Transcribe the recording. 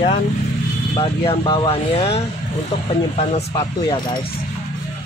Dan bagian bawahnya untuk penyimpanan sepatu ya guys.